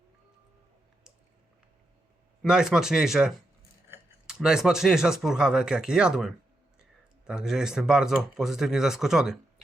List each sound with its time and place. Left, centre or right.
2.4 s speech: centre